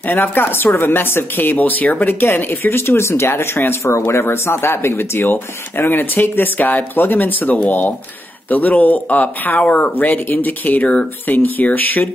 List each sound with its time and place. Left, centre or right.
0.0 s speech: left